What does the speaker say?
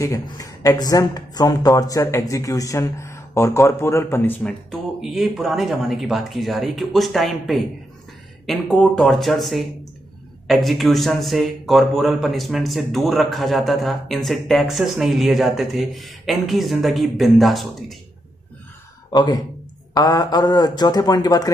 ठीक है, exempt from torture, execution और कॉर्पोरल पनिशमेंट। तो ये पुराने जमाने की बात की जा रही है कि उस टाइम पे इनको टॉर्चर से, एग्जीक्यूशन से, कॉर्पोरल पनिशमेंट से दूर रखा जाता था, इनसे टैक्सेस नहीं लिए जाते थे, इनकी जिंदगी बिंदास होती थी। ओके, और चौथे पॉइंट की बात करें।